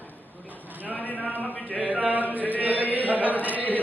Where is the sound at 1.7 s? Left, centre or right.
Right.